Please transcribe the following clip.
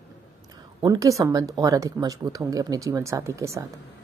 उनके संबंध और अधिक मजबूत होंगे अपने जीवन साथी के साथ।